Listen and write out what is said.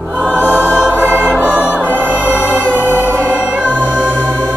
Ave Maria.